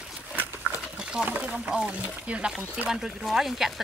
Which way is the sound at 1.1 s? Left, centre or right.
Centre.